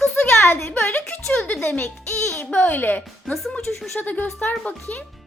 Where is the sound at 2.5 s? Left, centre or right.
Left.